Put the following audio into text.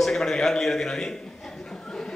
එක මට ඒවත් ලියලා තියෙනවා නේ.